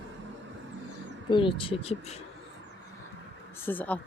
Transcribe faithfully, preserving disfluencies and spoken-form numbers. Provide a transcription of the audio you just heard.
Böyle çekip size.